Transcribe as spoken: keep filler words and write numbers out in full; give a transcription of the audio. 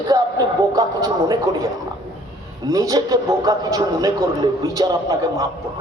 আপনি বোকা কিছু মনে করিয়েন না। নিজেকে বোকা কিছু মনে করলে বিচার আপনাকে মাফ করবে।